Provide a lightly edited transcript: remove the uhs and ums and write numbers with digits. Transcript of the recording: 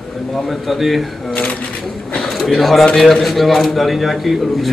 Nemáme tady vinohrady, aby jsme vám dali nějaký luxus.